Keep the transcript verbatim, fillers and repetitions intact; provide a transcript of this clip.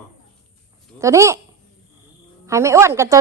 ตัวนี้ ให้ไม่อ้วนกับตัว